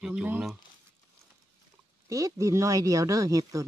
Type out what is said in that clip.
นี่จุ่มหนึ่ง ติดดินหน่อยเดียวเด้อเห็ดตัว